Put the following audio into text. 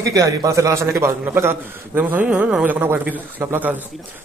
¿Qué hay para hacer la lasaña? ¿Qué va? Una placa. Tenemos ahí una olla con agua, hervir la placa.